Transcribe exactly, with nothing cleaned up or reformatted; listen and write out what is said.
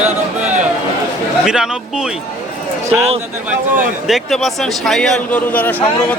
বিরানব্বই। তো দেখতে পাচ্ছেন, সাইয়াল গরু যারা সংগ্রহ।